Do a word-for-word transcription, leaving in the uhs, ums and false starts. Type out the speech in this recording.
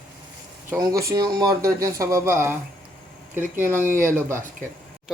So kung gusto niyo umorder dyan sa baba, ah, click nyo lang yung yellow basket.